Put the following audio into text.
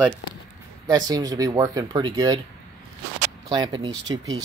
But that seems to be working pretty good, clamping these two pieces.